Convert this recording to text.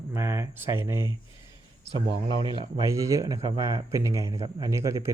มาใส่ใน สมองเรานี่แหละไว้เยอะๆนะครับ ว่าเป็นยังไงนะครับ อันนี้ก็จะเป็น